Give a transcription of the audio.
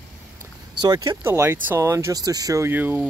So I kept the lights on just to show you